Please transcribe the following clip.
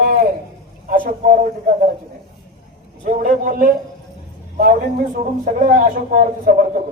अशोक पवारवर टीका करायची नाही. जेवढे बोलले माऊलींनी सोडून सगळे अशोक पवारचे समर्थक.